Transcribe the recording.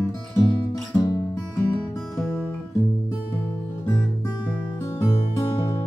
(no speech)